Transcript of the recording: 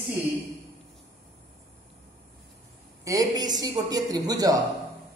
ABC ଗୋଟିଏ ତ୍ରିଭୁଜ।